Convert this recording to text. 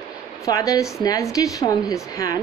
Father snatched it from his hand.